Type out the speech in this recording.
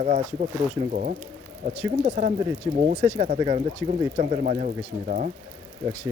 나가시고 들어오시는 거. 지금도 사람들이 지금 오후 3시가 다 돼가는데 지금도 입장들을 많이 하고 계십니다. 역시.